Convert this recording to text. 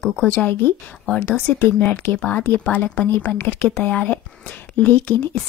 Cook हो जाएगी और 2 से 3 मिनट के बाद ये पालक पनीर बनकर के तैयार है। लेकिन इस